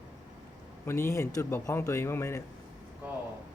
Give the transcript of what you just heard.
วันนี้เห็นจุดบกพร่องตัวเองบ้างไหมเนี่ย ก็